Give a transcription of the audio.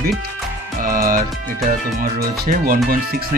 Bit. আর এটা তোমার রয়েছে 1.69।